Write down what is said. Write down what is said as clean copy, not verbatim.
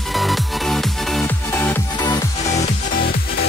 (no speech)